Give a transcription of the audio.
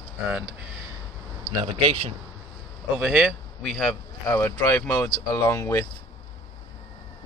And navigation. Over here we have our drive modes along with